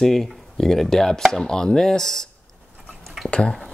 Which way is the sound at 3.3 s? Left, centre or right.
Left.